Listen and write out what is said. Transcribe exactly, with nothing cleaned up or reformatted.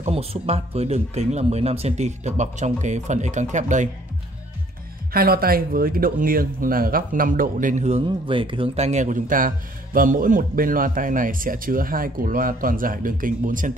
Có một sub bass với đường kính là mười lăm xăng ti mét được bọc trong cái phần ê căng thép đây. Hai loa tay với cái độ nghiêng là góc năm độ lên hướng về cái hướng tai nghe của chúng ta, và mỗi một bên loa tay này sẽ chứa hai củ loa toàn giải đường kính bốn xăng ti mét.